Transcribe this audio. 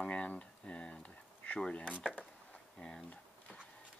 End and a short end, and